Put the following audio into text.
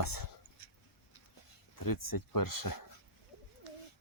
31.